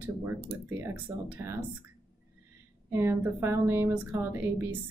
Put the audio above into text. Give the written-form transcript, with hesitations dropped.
to work with the XLTask. And the file name is called ABC.